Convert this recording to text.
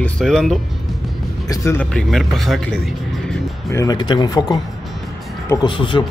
Le estoy dando. Esta es la primera pasada que le di. Miren, aquí tengo un foco un poco sucio.